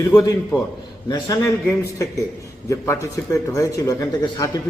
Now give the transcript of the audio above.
দীর্ঘদিন পর national games থেকে যে পার্টিসিপেট হয়েছিল, এখান থেকে সার্টিফিকেট।